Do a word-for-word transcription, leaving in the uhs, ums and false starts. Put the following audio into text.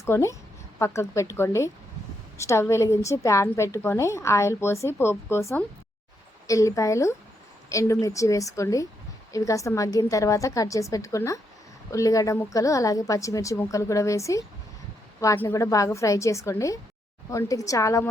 కొని పక్కకు పెట్టుకోండి. స్టవ్ వెలిగించి ప్యాన్ పెట్టుకొని ఆయిల్ పోసి పోపు కోసం ఎల్లిపాయలు, ఎండుమిర్చి వేసుకోండి. ఇవి కాస్త మగ్గిన తర్వాత కట్ చేసి పెట్టుకున్న ఉల్లిగడ్డ ముక్కలు అలాగే పచ్చిమిర్చి ముక్కలు కూడా వేసి వాటిని కూడా బాగా ఫ్రై చేసుకోండి. ఒంటికి చాలా.